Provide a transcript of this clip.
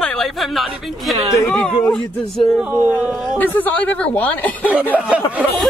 My life, I'm not even kidding. Baby girl, you deserve it. This is all I've ever wanted.